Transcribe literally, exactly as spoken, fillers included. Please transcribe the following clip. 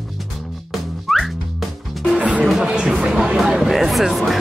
This is